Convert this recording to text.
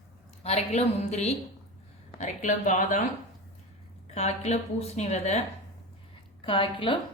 1/2 kilo முந்திரி, 1/2 kilo பாதாம், 1/4 kilo பூசணி விதை, 1/4 கிலோ.